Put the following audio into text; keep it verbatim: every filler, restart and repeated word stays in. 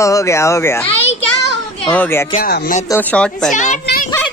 हो गया हो गया। नहीं, क्या हो गया? हो गया क्या? मैं तो शॉर्ट पहना हूँ।